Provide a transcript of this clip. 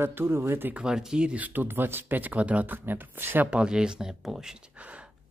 Квадратура в этой квартире 125 квадратных метров. Вся полезная площадь.